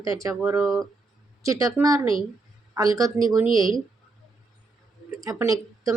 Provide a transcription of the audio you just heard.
त्याच्यावर चिटकणार नाही, अलगद निघून येईल. आपण एकदम.